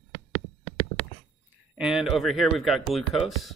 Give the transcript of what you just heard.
And over here we've got glucose.